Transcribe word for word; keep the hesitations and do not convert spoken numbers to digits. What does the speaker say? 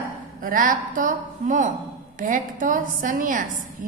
રાગ તો મોહ, ભેખ તો સંન્યાસ.